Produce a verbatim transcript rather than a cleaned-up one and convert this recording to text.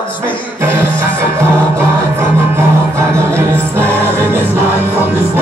Loves me. He's just a poor boy from a poor family, sparing his life from his.